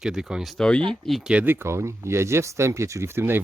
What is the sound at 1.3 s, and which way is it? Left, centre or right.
Speech, centre.